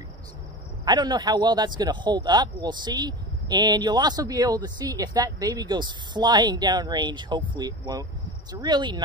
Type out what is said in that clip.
I don't know how well that's going to hold up. We'll see. And you'll also be able to see if that baby goes flying downrange. Hopefully it won't. It's a really